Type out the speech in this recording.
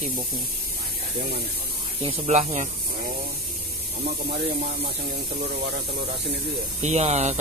Boxnya. Yang mana? Yang sebelahnya. Oh, mama kemarin yang masang yang telur warna telur asin itu ya? Iya.